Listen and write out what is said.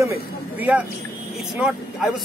We are, it's not, I was.